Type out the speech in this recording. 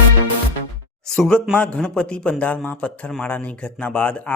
સુરતમાં ગણપતિ પંડાલમાં પથ્થરમારાની ઘટના બાદ.